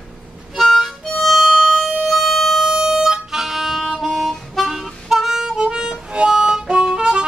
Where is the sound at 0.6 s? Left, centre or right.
Centre.